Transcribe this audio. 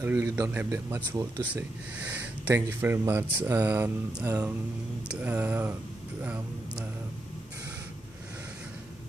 I really don't have that much word to say. Thank you very much.